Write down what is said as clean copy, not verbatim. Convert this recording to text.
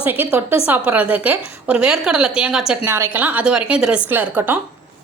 தோசைக்கு தொட்டு சாப்பிட்றதுக்கு ஒரு வேர்க்கடலை தேங்காய் சட்னி அரைக்கலாம். அது வரைக்கும் இது ரிஸ்கில் இருக்கட்டும்.